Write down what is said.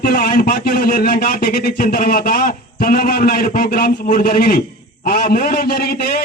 ఆయన పార్టీలో చేరినాక టికెట్ ఇచ్చిన తర్వాత చంద్రబాబు నాయుడు ప్రోగ్రామ్స్ 3 జరిగినాయి. ఆ 3 జరిగితే